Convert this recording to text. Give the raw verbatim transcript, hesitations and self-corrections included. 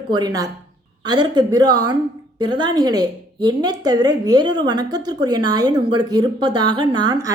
கோரினார். அதற்கு பிரோன், பிரதானிகளே, என்னைத் தவிர வேறொரு வணக்கத்திற்குரிய நாயன் உங்களுக்கு இருப்பதாக நான்.